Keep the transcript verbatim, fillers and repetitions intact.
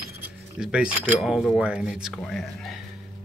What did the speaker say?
Is basically all the wire needs to go in.